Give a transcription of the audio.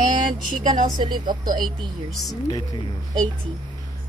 And she can also live up to 80 years. 80 years. 80.